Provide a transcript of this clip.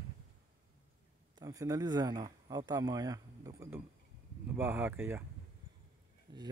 Estamos finalizando, ó. Olha o tamanho, ó, do barraco aí, ó.